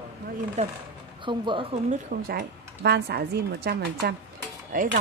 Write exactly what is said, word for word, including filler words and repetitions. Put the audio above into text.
Nó yên tâm, không vỡ, không nứt, không cháy. Van xả zin một trăm phần trăm. Đấy, dòng.